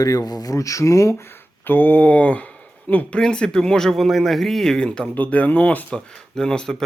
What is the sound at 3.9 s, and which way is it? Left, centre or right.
Speech, centre.